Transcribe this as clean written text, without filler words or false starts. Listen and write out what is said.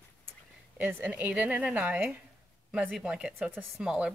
Is an Aiden and Anai Muzzy blanket. So it's a smaller